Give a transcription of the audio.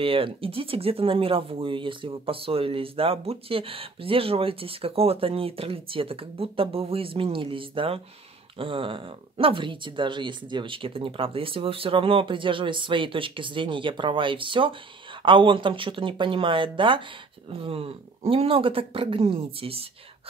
Идите где-то на мировую, если вы поссорились, да, будьте, придерживайтесь какого-то нейтралитета, как будто бы вы изменились, да. Наврите даже, если, девочки, это неправда. Если вы все равно придерживаетесь своей точки зрения, я права и все, а он там что-то не понимает, да, немного так прогнитесь.